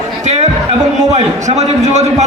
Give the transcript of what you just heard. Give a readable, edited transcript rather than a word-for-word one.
Tab এবং mobile সামাজিক যোগাযোগ।